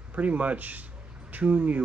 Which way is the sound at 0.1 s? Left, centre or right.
Right.